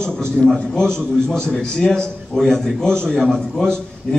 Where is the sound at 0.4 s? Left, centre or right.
Centre.